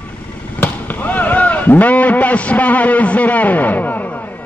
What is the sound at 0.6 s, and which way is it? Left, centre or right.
Basketball bounce, left.